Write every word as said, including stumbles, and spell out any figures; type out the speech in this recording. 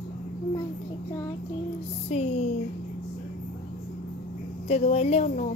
Sí. ¿Te duele o no?